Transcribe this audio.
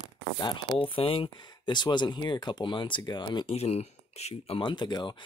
That whole thing, this wasn't here a couple months ago. I mean, even, shoot, a month ago.